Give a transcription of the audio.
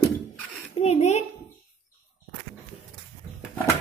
പിന്നെ ഇത്.